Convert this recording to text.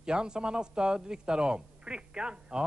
Som man ofta diktar om. Flickan? Ja.